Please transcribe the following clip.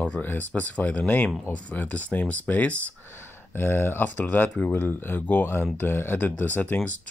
Or specify the name of this namespace. After that, we will go and edit the settings.